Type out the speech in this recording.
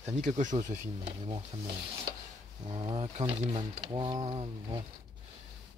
Ça me dit quelque chose ce film, mais bon, ça me... Voilà, Candyman 3, bon.